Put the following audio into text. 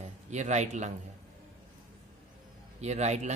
ये right lung है, ये राइट लंग।